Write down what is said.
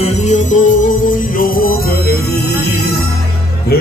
Tenía todo y lo perdí.